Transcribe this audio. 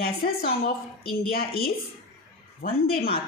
National song of India is Vande Mataram.